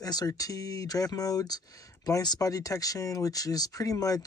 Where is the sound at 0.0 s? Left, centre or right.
Left.